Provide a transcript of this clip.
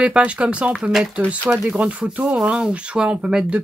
Les pages comme ça, on peut mettre soit des grandes photos, hein, ou soit on peut mettre deux